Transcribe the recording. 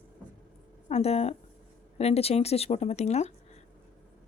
அந்த 2 chain stitch போட்டோம் பார்த்தீங்களா?